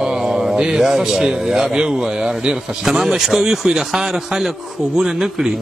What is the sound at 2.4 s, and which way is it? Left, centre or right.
A man's voice, centre.